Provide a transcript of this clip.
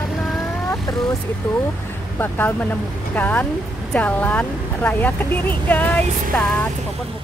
Sana terus itu bakal menemukan Jalan Raya Kediri guys. Nah, Cepopon mau.